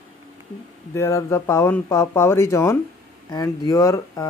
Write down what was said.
There are the power is on and your